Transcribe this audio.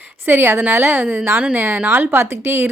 சரி, அதனால் நானும் நாள் பார்த்துக்கிட்டே.